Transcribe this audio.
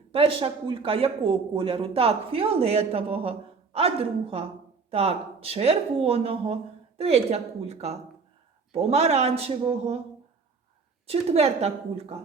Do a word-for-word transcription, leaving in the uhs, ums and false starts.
Перша кулька якого кольору? Так, фіолетового, а друга так, червоного. Третя кулька помаранчевого. Четверта кулька.